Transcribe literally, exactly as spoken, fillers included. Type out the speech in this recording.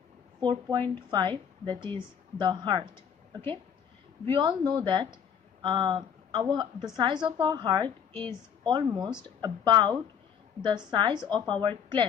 four point five, that is the heart. Okay, we all know that uh, our the size of our heart is almost about the size of our clench.